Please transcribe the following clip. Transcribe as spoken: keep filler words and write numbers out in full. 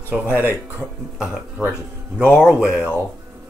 So if I had a uh, correction, narwhal.